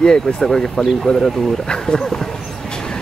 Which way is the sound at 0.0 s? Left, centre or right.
Left.